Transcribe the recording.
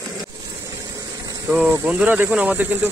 তো বন্ধুরা দেখুন, আমাদের কিন্তু